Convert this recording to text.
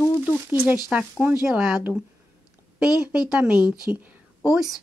Tudo que já está congelado perfeitamente. Os